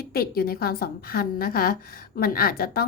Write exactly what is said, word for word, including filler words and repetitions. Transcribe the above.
ติดอยู่ในความสัมพันธ์นะคะ มันอาจจะต้อง